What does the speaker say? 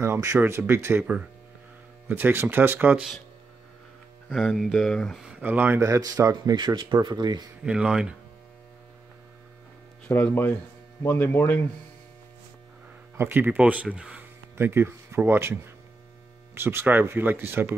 And I'm sure it's a big taper. I'll take some test cuts and align the headstock, make sure it's perfectly in line. So that's my Monday morning. I'll keep you posted. Thank you for watching. Subscribe if you like these type of